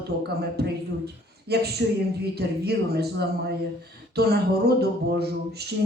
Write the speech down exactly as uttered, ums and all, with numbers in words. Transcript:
Потоками прийдуть. Якщо їм вітер віру не зламає, то нагороду Божу ще.